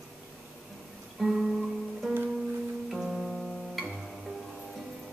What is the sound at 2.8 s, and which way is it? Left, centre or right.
Music, centre.